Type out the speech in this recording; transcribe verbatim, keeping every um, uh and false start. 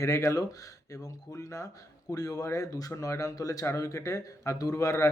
হেরে গেল এবং খুলনা কুড়ি ওভারে দুশো নয় রান তোলে চার উইকেটে, আর দুর্বার।